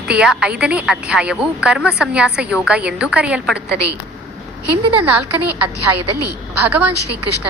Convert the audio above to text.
ಗೀತೆಯ ಐದನೇ ಅಧ್ಯಾಯವು ಕರ್ಮಸಂನ್ಯಾಸ ಯೋಗ ಎಂದು ಕರೆಯಲ್ಪಡುತ್ತದೆ. ಹಿಂದಿನ ನಾಲ್ಕನೇ ಅಧ್ಯಾಯದಲ್ಲಿ ಭಗವಾನ್ ಶ್ರೀಕೃಷ್ಣನು.